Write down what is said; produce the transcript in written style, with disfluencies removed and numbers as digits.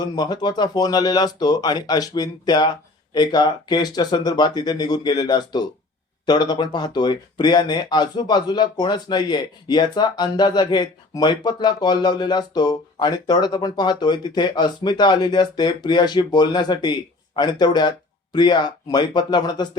महत्वाचा फोन आलेला असतो आणि अश्विन त्या एका केसच्या संदर्भात तिथे निघून गेलेला असतो. तेवढ्यात आपण पाहतोय प्रियाने आजूबाजूला कोणच नाहीये याचा अंदाजा घेत महिपतला कॉल लावलेला असतो आणि तेवढ्यात आपण पाहतोय तिथे अस्मिता आलेली असते प्रियाशी बोलण्यासाठी आणि तेवढ्यात प्रिया महिपतला म्हणत असते.